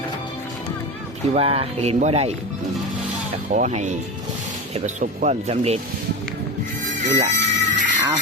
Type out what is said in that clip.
ที่ว่าเล่นบ่ได้ ก็ขอให้ได้ประสบความสำเร็จ พู้นละ เอา